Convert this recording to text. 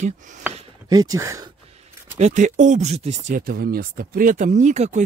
Этой обжитости этого места. При этом никакой